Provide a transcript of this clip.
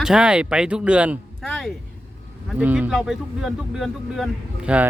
ใช่ไปทุกเดือน ใช่ มันจะคิดเราไปทุกเดือนทุกเดือนทุกเดือน ใช่